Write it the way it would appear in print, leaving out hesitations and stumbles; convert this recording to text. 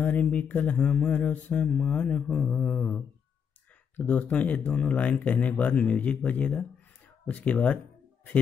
बिकल हमारो सामान हो। तो दोस्तों ये दोनों लाइन कहने के बाद म्यूजिक बजेगा, उसके बाद फिर।